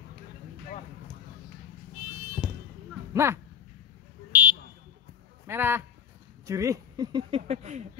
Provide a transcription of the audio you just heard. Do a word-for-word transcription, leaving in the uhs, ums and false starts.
Nah. Merah. Juri.